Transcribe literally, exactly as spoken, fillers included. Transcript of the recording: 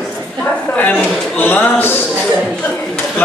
And last.